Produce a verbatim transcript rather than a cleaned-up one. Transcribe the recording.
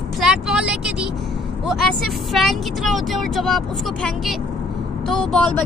Flat ball लेके दी, वो ऐसे फैन की तरह होते हैं और जब आप उसको फेंके तो वो बॉल बन।